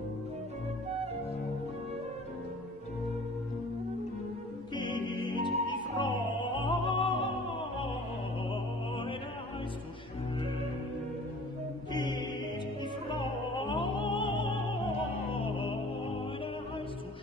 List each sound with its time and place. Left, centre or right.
4.7 s music: centre
11.9 s music: centre
13.7 s opera: centre
15.3 s music: centre